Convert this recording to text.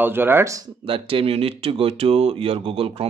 Browser ads, that time you need to go to your Google Chrome.